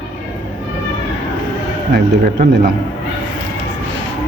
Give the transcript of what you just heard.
একদিকে একটা নিলাম।